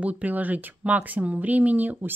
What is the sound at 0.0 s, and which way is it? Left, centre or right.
Speech, right.